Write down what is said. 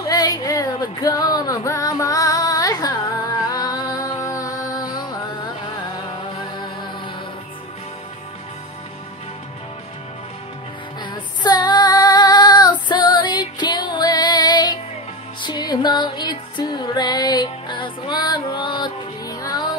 Ain't ever gonna buy my heart. So sorry, can't wait. You know it's too late as one walking.